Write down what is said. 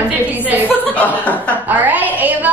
56. All right, Ava.